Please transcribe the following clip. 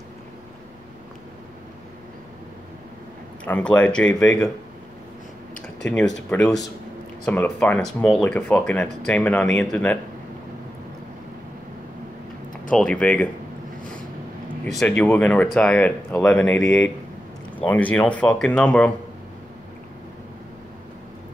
I'm glad Jay Vega continues to produce some of the finest malt liquor fucking entertainment on the internet. Told you, Vega. You said you were going to retire at 1188. As long as you don't fucking number them.